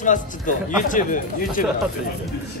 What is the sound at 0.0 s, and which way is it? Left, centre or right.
Speech, left.